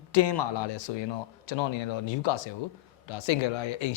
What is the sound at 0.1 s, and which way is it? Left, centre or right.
Speech, left.